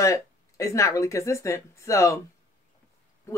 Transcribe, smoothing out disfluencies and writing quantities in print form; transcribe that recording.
But it's not really consistent. So